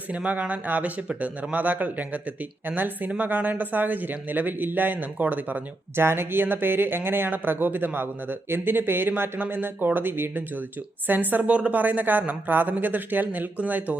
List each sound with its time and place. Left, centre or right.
0.1 s a woman's voice: right
6.0 s a woman's voice: right